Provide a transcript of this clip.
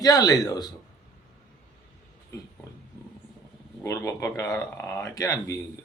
ક્યાં લઈ જાવ છો? ગોર બાપા કે આ ક્યાં બી?